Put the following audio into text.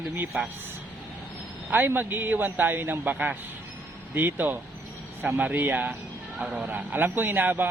Lumipas, ay mag-iiwan tayo ng bakas dito sa Maria Aurora. Alam kong inaabangan.